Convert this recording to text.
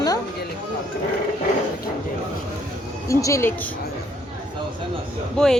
İncelik. Bu.